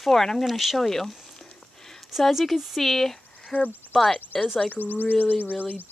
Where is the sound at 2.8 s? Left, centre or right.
Centre.